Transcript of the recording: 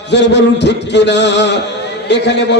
জোরে বলুন ঠিক কিনা? এখানে।